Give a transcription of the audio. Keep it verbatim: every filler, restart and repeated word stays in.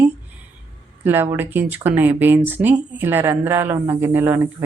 ఇలా ఉడికించుకున్న ఈ బీన్స్ని ఇలా రంధ్రాలు ఉన్న గిన్నెలోనికి.